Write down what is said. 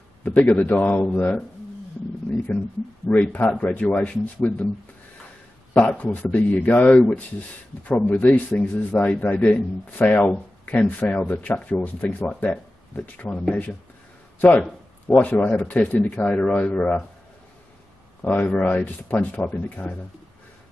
The bigger the dial, you can read part graduations with them. But of course, the bigger you go, which is the problem with these things, is they then can foul the chuck jaws and things like that that you're trying to measure. So why should I have a test indicator over just a plunger type indicator?